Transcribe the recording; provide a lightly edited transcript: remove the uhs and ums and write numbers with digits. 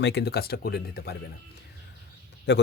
কিন্তু কাজটা করে দিতে পারবে না। দেখো।